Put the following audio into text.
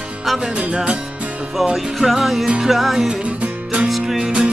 I've had enough of all you crying, crying. Don't scream.